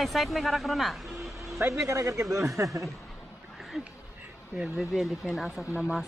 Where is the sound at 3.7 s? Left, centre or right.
Centre.